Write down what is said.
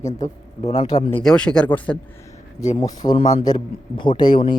কিন্তু Donald Trump নিজেও স্বীকার করছেন যে মুসলমানদের ভোটেই উনি।